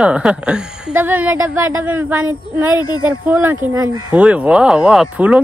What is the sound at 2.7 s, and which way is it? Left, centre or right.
Speech, centre.